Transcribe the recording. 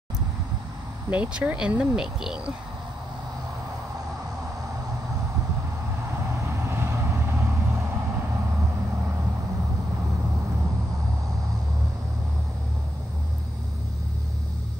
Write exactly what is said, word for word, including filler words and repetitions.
Nature in the making.